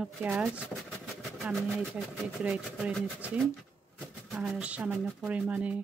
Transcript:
পেঁয়াজ আমি এটাকে গ্রেট করে নিচ্ছি, আর সামান্য পরিমাণে।